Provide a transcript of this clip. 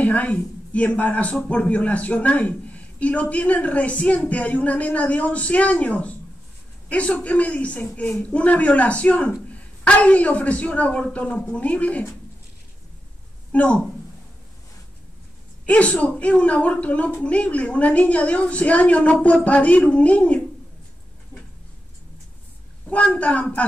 Hay y embarazos por violación hay. Y lo tienen reciente, hay una nena de 11 años. ¿Eso qué me dicen? Que una violación. ¿Alguien le ofreció un aborto no punible? No. Eso es un aborto no punible. Una niña de 11 años no puede parir un niño. ¿Cuántas han pasado?